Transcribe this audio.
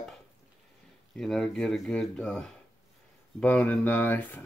You know, get a good boning knife.